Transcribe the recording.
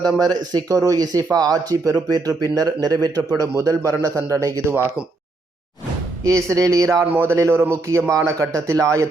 பிரதமர் சிகெரு இசிபா ஆட்சி பொறுப்பேற்ற பின்னர் நிறைவேற்றப்படும் முதல் மரண தண்டனை இதுவாகும். இஸ்ரேல் ஈரான் மோதலில் ஒரு முக்கியமான கட்டத்தில்.